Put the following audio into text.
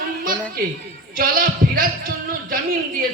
উম্মতকে চলাফেরার জন্য জমিন দিয়ে।